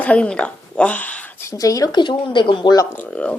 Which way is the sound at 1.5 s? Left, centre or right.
Left.